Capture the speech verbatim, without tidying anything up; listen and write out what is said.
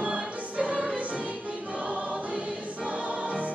Discouraged, thinking all is lost.